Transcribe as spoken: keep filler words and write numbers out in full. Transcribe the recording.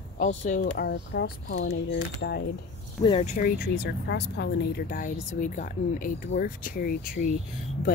Also, our cross-pollinator died. With our cherry trees, our cross-pollinator died, so we'd gotten a dwarf cherry tree, but